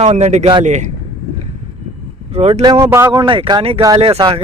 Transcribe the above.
ఉందండి గాలి. రోడ్లేమో బాగున్నాయి కానీ గాలే.